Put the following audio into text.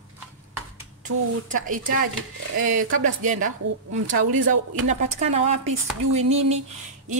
Tutahitaji kabla sijaenda mtauliza inapatikana wapi sijui nini.